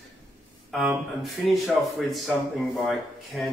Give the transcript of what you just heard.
And finish off with something by Ken.